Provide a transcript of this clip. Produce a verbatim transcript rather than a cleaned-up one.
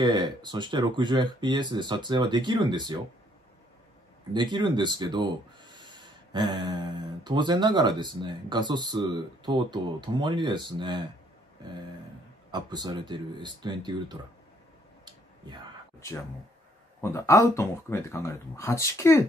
そしてろくじゅうエフピーエスで撮影はできるんですよ。できるんですけど、えー、当然ながらですね、画素数等々ともにですね、えー、アップされているエストゥエンティウルトラ。いやー、こちらも、今度はアウトも含めて考えるともうはちケー。